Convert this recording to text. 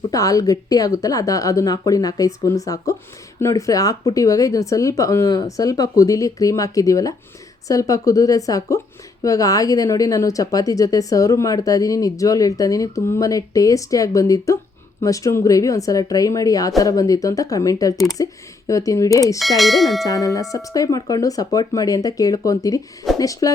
ಹಾಲು ಗಟ್ಟಿ ಆಗುತ್ತಲ್ಲ, ಅದನ್ನ ಹಾಕ್ಕೊಳ್ಳಿ. 4-5 ಸ್ಪೂನು ಸಾಕು ನೋಡಿ. ಹಾಕ್ಬಿಟ್ಟು ಇವಾಗ ಇದನ್ನು ಸ್ವಲ್ಪ ಸ್ವಲ್ಪ ಕುದೀಲಿ. ಕ್ರೀಮ್ ಹಾಕಿದ್ದೀವಲ್ಲ, ಸ್ವಲ್ಪ ಕುದಿದ್ರೆ ಸಾಕು. ಇವಾಗ ಆಗಿದೆ ನೋಡಿ. ನಾನು ಚಪಾತಿ ಜೊತೆ ಸರ್ವ್ ಮಾಡ್ತಾಯಿದ್ದೀನಿ. ನಿಜವಾಗ್ಲೂ ಹೇಳ್ತಾ ಇದ್ದೀನಿ, ತುಂಬಾ ಟೇಸ್ಟಿಯಾಗಿ ಬಂದಿತ್ತು ಮಶ್ರೂಮ್ ಗ್ರೇವಿ. ಒಂದು ಸಲ ಟ್ರೈ ಮಾಡಿ ಯಾವ ಥರ ಬಂದಿತ್ತು ಅಂತ ಕಮೆಂಟಲ್ಲಿ ತಿಳಿಸಿ. ಇವತ್ತಿನ ವಿಡಿಯೋ ಇಷ್ಟ ಆಗಿದೆ, ನನ್ನ ಚಾನಲ್ನ ಸಬ್ಸ್ಕ್ರೈಬ್ ಮಾಡಿಕೊಂಡು ಸಪೋರ್ಟ್ ಮಾಡಿ ಅಂತ ಕೇಳ್ಕೊತೀನಿ. ನೆಕ್ಸ್ಟ್.